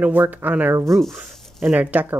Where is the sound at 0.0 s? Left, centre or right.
Right.